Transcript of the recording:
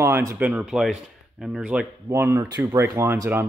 Lines have been replaced, and there's like one or two brake lines that I'm